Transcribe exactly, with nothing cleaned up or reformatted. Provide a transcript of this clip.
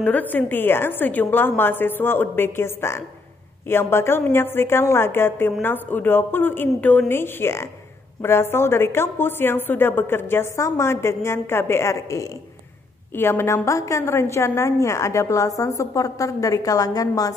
Menurut Cynthia, sejumlah mahasiswa Uzbekistan yang bakal menyaksikan laga Timnas U dua puluh Indonesia berasal dari kampus yang sudah bekerja sama dengan K B R I. Ia menambahkan rencananya ada belasan suporter dari kalangan mahasiswa.